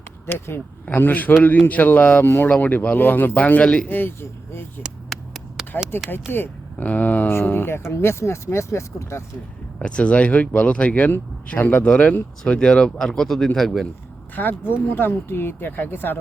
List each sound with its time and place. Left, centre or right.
0.3 s speech: left
2.2 s speech: left; by 3.8 s centre
3.8 s speech: left
5.0 s a sound: centre
5.9 s speech: left
6.3 s a sound: left
6.8 s speech: left
7.3 s speech: left
9.8 s speech: centre
11.9 s speech: centre
14.3 s speech: left